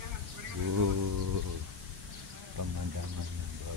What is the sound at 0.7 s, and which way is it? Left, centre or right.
Speech, right.